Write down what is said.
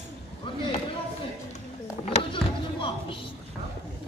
Ok, deux lancers. Venez voir.